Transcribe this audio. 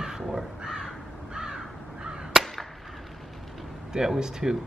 4. That was 2.